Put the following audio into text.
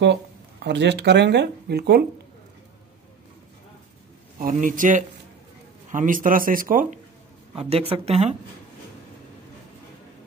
को एडजस्ट करेंगे बिल्कुल, और नीचे हम इस तरह से इसको आप देख सकते हैं।